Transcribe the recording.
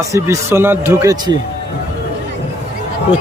কাশী বিশ্বনাথ ঢুকেছি।